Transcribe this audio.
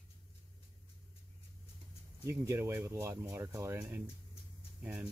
You can get away with a lot in watercolor, and